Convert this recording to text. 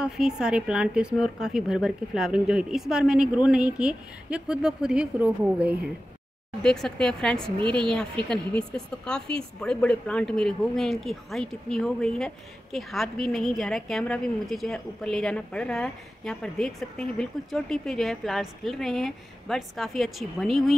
काफ़ी सारे प्लांट थे उसमें और काफ़ी भर भर के फ्लावरिंग जो है इस बार मैंने ग्रो नहीं किए, ये खुद ब खुद ही ग्रो हो गए हैं। देख सकते हैं फ्रेंड्स मेरे ये अफ्रीकन हिबिस्कस तो काफ़ी बड़े बड़े प्लांट मेरे हो गए हैं। इनकी हाइट इतनी हो गई है कि हाथ भी नहीं जा रहा है, कैमरा भी मुझे जो है ऊपर ले जाना पड़ रहा है। यहाँ पर देख सकते हैं बिल्कुल चोटी पे जो है फ्लावर्स खिल रहे हैं, बर्ड्स काफ़ी अच्छी बनी हुई।